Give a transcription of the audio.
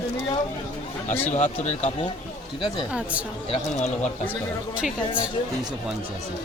80-72-এর কাপড়, ঠিক আছে? আচ্ছা। এরকম অল ওভার কাজ করা। ঠিক আছে। 350।